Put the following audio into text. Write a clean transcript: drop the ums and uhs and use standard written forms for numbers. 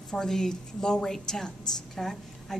For the low rate 10s, okay? I